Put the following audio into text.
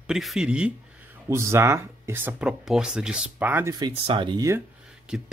Preferi usar essa proposta de espada e feitiçaria, que